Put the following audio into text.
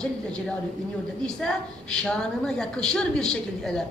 Celle Celaluhu iniyor dediyse şanına yakışır bir şekilde.